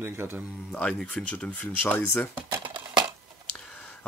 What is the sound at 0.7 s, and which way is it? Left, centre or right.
Speech, left.